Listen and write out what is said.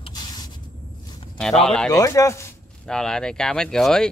Nè, đo lại rưỡi chứ. Đo lại đây cao mét rưỡi.